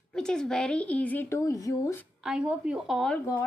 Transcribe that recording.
which is very easy to use. I hope you all got.